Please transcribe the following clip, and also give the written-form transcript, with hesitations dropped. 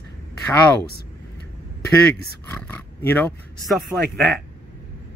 Cows, pigs, you know, stuff like that.